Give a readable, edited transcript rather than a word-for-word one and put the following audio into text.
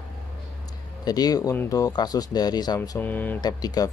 Jadi untuk kasus dari Samsung Tab 3